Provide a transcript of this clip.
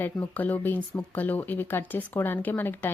ముక్కలు, బీన్స్ ముక్కలు ఇవి కట్ చేసుకోవడానికి మనకి టైం.